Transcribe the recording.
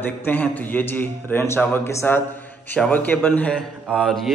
देखते हैं तो ये जी रेन शावर के साथ शावर केबन है और ये।